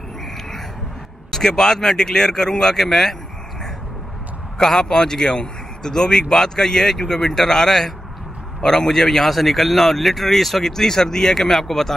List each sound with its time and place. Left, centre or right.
1.3 s a man's voice: centre
4.6 s a man's voice: centre